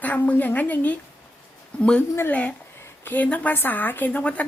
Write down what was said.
ธรรมมึงอย่างนั้นอย่างนี้ มึงนั่นแหละ เคลมทั้งภาษาเคลมทั้งวัฒน